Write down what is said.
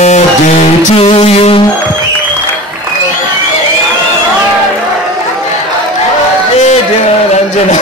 Birthday to you. Birthday, dear Ranjana.